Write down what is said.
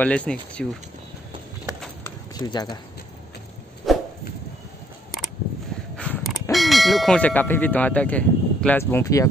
College ni kchu, kchu zaga. Nouhkhong se kaphai phi tong ha ta khe class bung phi ya.